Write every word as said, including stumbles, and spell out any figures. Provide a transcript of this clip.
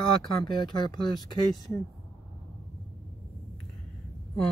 Icon bear, try to put this casing.